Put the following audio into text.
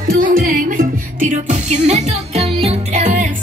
Tu game, tiro porque me toca a mí otra vez.